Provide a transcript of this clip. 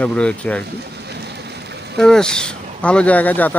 রয়েছে আর কি। তো বেশ ভালো জায়গা। যাতায়াত।